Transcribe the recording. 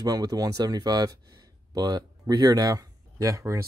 Went with the 175, but we're here now. Yeah, we're gonna